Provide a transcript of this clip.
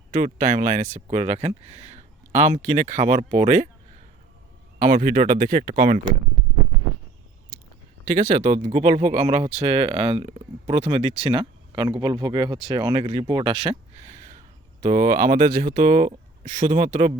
একটু টাইম লাইনে সেভ করে রাখেন। আম কিনে খাবার পরে আমার ভিডিওটা দেখে একটা কমেন্ট করেন, ঠিক আছে? তো গোপালভোগ আমরা হচ্ছে প্রথমে দিচ্ছি না, কারণ গোপালভোগে হচ্ছে অনেক রিপোর্ট আসে। তো আমাদের যেহেতু শুধুমাত্র